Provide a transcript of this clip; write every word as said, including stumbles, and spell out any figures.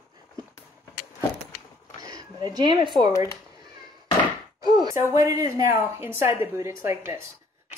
But I jam it forward. Whew. So what it is now inside the boot, it's like this.